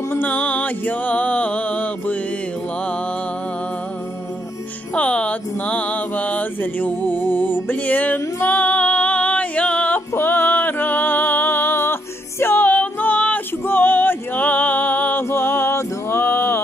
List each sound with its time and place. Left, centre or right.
0.1 s music: left
4.9 s mantra: centre
8.4 s female singing: left
10.1 s music: left
15.2 s music: left